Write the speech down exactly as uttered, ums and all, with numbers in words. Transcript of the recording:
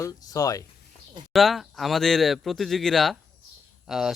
ছয়। আমাদের প্রতিযোগীরা। আহ,